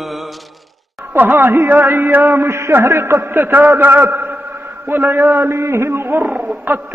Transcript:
وها هي أيام الشهر قد تتابعت، ولياليه الغر قد.